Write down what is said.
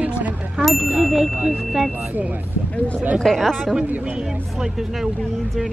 How did you make these fences? Okay, ask them. Weeds, like there's no weeds or anything.